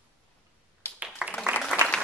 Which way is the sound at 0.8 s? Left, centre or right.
Left.